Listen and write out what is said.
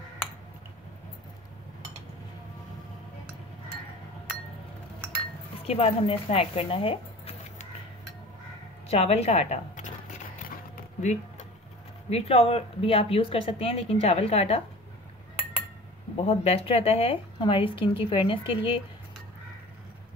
इसके बाद हमने इसमें ऐड करना है चावल का आटा। व्हीट फ्लावर भी आप यूज़ कर सकते हैं, लेकिन चावल का आटा बहुत बेस्ट रहता है हमारी स्किन की फेयरनेस के लिए।